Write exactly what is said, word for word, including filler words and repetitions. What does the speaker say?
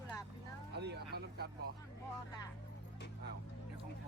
หลาบพี่น้อง อันนี้เอามาน้ำกันบ่ บ่ค่ะ อ้าว ของ